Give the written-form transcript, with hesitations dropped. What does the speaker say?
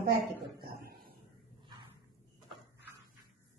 പരത്തി കൊടുക്കാം.